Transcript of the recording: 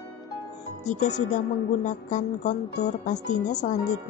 Jika sudah menggunakan kontur, pastinya selanjutnya.